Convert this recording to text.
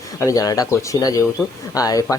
আমি জানালাটা করছি না যেহেতু। আর।